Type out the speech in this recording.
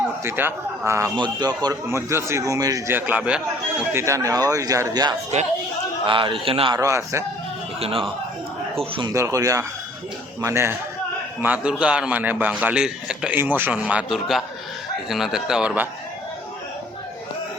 মূর্তিটা মধ্য শ্রীভূমির যে ক্লাবের মূর্তিটা নেওয়া হয়ে যার গিয়া আজকে। আর এখানে আরও আছে, এখানে খুব সুন্দর করিয়া মানে মা দুর্গা আর মানে বাঙালির একটা ইমোশন মা দুর্গা এখানে দেখতে পারবা।